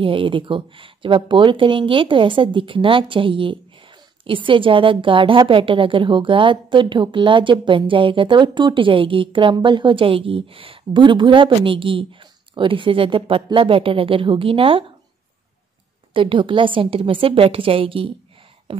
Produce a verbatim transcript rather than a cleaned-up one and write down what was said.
है। ये देखो, जब आप पोर करेंगे तो ऐसा दिखना चाहिए। इससे ज़्यादा गाढ़ा बैटर अगर होगा तो ढोकला जब बन जाएगा तो वो टूट जाएगी, क्रम्बल हो जाएगी, भुरभुरा बनेगी। और इससे ज़्यादा पतला बैटर अगर होगी ना तो ढोकला सेंटर में से बैठ जाएगी।